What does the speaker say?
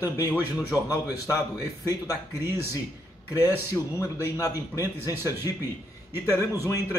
Também hoje no Jornal do Estado, efeito da crise, cresce o número de inadimplentes em Sergipe e teremos uma entrevista.